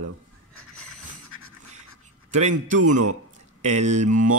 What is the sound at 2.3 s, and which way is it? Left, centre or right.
A man's voice, right.